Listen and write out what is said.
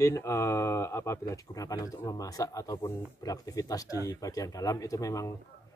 Apabila digunakan untuk memasak ataupun beraktivitas di bagian dalam itu memang.